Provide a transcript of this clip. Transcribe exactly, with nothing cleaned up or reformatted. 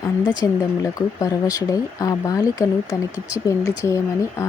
అందచందములకు పరవశుడై ఆ బాలికను తనకిచ్చి పెండ్లి చేయమని ఆ.